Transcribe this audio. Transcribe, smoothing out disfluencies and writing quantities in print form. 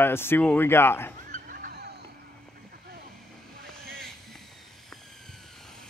Let's see what we got.